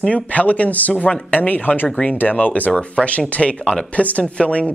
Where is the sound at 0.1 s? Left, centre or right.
Left.